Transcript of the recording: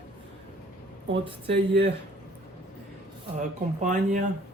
От це є компанія.